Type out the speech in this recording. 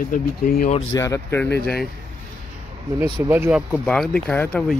अभी कहीं और ज़ियारत करने जाएं। मैंने सुबह जो आपको बाग़ दिखाया था वो।